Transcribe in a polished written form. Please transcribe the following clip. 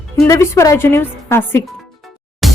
Hindavi Swarajya news, Nashik.